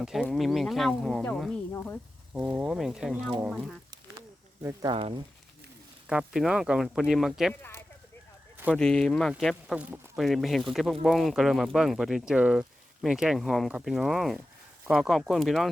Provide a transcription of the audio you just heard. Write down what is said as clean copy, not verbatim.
แข้งมีแมงแข้งหอม เจ้า นะ มีเนาะเฮ้ย โอ้แมงแข้งหอม รายการกับพี่น้องก็พอดีมาเก็บ พอดีมาเก็บผักพอดีไปเห็นเขาเก็บผักบงก็เลยมาเบิ้งพอดีเจอแมงแข้งหอมครับพี่น้องก็ขอบคุณพี่น้อง